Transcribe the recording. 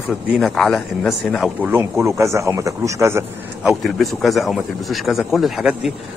دينك على الناس هنا أو تقول لهم كلوا كذا أو ما تاكلوش كذا أو تلبسوا كذا أو ما تلبسوش كذا. كل الحاجات دي.